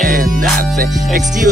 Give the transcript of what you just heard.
And nothing.